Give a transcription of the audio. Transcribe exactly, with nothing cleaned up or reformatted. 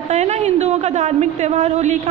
है ना हिंदुओं का धार्मिक त्यौहार होली का।